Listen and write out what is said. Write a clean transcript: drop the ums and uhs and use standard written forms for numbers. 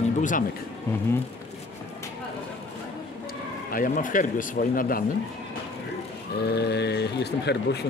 Był zamek. A ja mam w herbie swoim nadanym. Jestem herbuś.